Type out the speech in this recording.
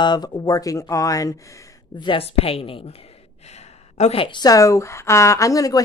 Working on this painting. Okay, so I'm going to go